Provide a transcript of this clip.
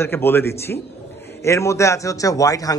বলে দিচ্ছি। এর মধ্যে আছে হচ্ছে হোয়াইট।